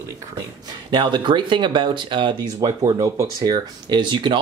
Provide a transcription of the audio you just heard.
Clean. Now, the great thing about these whiteboard notebooks here is you can